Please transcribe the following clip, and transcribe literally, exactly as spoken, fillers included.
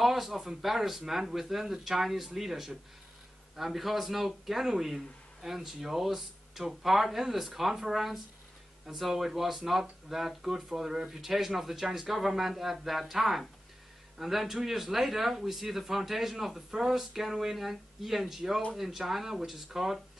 Source of embarrassment within the Chinese leadership, um, because no genuine N G Os took part in this conference, and so it was not that good for the reputation of the Chinese government at that time. And then two years later, we see the foundation of the first genuine E N G O in China, which is called